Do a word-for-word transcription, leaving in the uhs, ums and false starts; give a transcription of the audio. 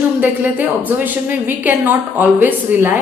हम देख लेते हैं। ऑब्जर्वेशन में we can not always rely.